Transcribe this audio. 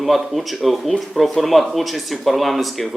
Про формат участі в парламентських.